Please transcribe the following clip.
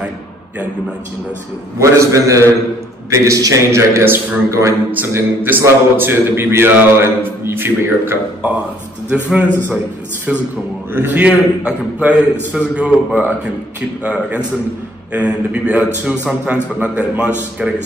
Yeah, U19 last year. What has been the biggest change, I guess, from going something this level to the BBL and FIBA Europe Cup? The difference is like it's physical more. Here I can play, it's physical, but I can keep against them in the BBL too sometimes, but not that much. Gotta get